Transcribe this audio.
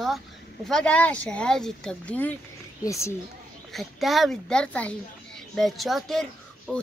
مفاجأة، شهادة تقدير ياسين خدتها من الدرس عشان بقيت شاطر.